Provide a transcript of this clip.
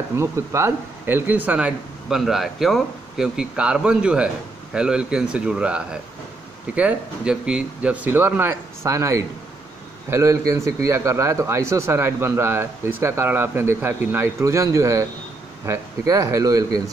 तो मुख्य उत्पाद एल्किल साइनाइड बन रहा है। क्यों? क्योंकि कार्बन जो है हेलो एल्केन से जुड़ रहा है, ठीक है। जबकि जब silver cyanide halo alkane से क्रिया कर रहा है तो आइसोसाइनाइड बन रहा है। तो इसका कारण आपने देखा कि नाइट्रोजन जो है, ठीक है, हेलो एल्केन।